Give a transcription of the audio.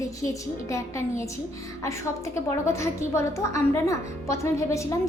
দেখিয়েছি, এটা একটা নিয়েছি। আর সব থেকে বড় কথা কী বলতো, আমরা না প্রথমে ভেবেছিলাম।